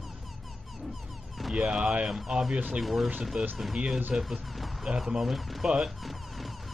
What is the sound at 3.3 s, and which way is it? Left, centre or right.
Speech, right.